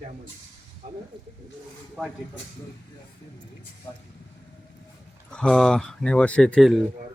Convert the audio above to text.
हा नेवासे येथील.